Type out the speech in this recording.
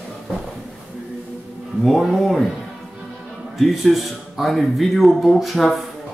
Moin, moin. Dies ist eine Videobotschaft.